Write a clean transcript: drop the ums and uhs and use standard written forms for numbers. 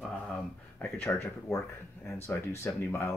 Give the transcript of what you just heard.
I could charge up at work, and so I do 70 miles.